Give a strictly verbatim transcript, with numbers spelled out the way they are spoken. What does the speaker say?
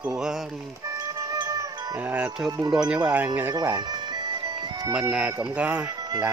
Của à, thưa Buôn Đôn nha các bạn, nha các bạn. Mình à, cũng có làm.